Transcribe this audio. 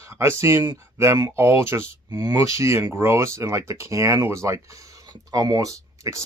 I've seen them all just mushy and gross, and like the can was like almost